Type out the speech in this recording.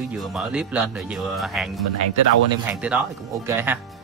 Vừa mở clip lên rồi vừa hàng mình hàng tới đâu anh em hàng tới đó thì cũng ok ha.